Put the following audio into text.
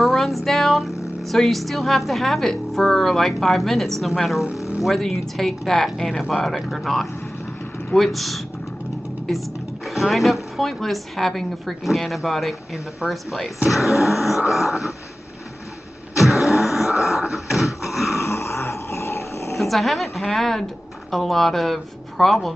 Runs down, so you still have to have it for like 5 minutes no matter whether you take that antibiotic or not, which is kind of pointless having a freaking antibiotic in the first place. Because I haven't had a lot of problems.